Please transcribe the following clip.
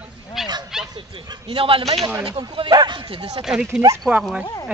Et normalement, il va faire des concours avec les petites de 7 ans. Avec une espoir, ouais.